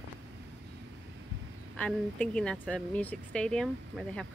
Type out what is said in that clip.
I'm thinking that's a music stadium where they have